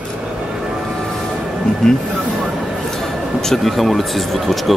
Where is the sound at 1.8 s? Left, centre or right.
Centre.